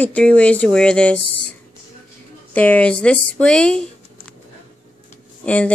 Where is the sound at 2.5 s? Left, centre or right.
Centre.